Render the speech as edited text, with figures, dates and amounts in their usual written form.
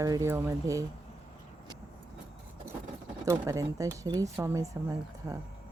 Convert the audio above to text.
व्हिडिओमध्ये. तोपर्यंत श्री स्वामी समर्थ.